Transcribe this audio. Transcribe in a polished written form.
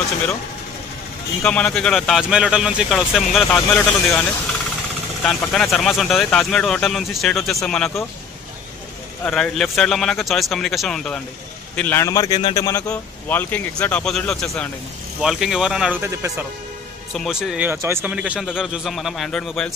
మీరు. ఇంకా మనకు ఇక్కడ తాజ్మహల్ హోటల్ నుంచి ఇక్కడ వస్తే ముంగల తాజ్మహల్ హోటల్ ఉంది కానీ దాని పక్కన చర్మాస్ ఉంటుంది. తాజ్మహల్ హోటల్ నుంచి స్ట్రేట్ వచ్చేస్తే మనకు రైట్ లెఫ్ట్ సైడ్లో మనకు చాయిస్ కమ్యూనికేషన్ ఉంటుందండి. దీని ల్యాండ్ మార్క్ ఏంటంటే మనకు వాల్కింగ్ ఎగ్జాక్ట్ ఆపోజిట్లో వచ్చేస్తుందండి. వాల్కింగ్ ఎవరైనా అడిగితే చెప్పేస్తారు. So mostly choice communication దగ్గర చూద్దాం మనం ఆండ్రాయిడ్ మొబైల్స్.